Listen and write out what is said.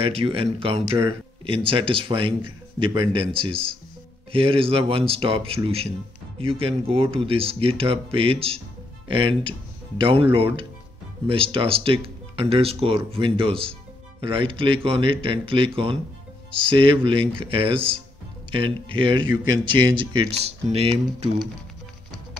That you encounter in satisfying dependencies. Here is the one-stop solution. You can go to this GitHub page and download Meshtastic underscore Windows. Right click on it and click on Save Link As, and here you can change its name to